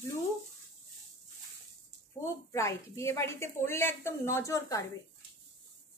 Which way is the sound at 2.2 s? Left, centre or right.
Centre.